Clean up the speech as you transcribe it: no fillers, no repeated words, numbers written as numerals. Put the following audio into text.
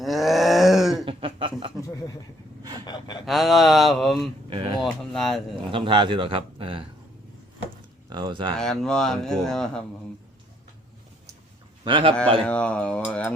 ครับผม เออ โม่ทำลายสิ ทำทาสิหรอครับเออเอาซะ กันว่า โก้ ครับผม มาครับไป กัน